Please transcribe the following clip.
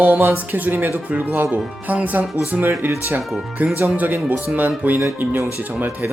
어마어마한 스케줄임에도 불구하고 항상 웃음을 잃지 않고 긍정적인 모습만 보이는 임영웅 씨 정말.